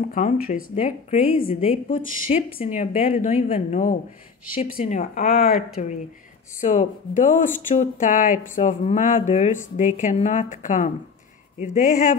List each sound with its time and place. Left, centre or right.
0.1 s speech: left
6.6 s speech: left